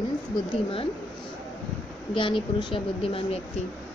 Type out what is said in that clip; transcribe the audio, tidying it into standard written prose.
Means बुद्धिमान, ज्ञानी पुरुष या बुद्धिमान व्यक्ति।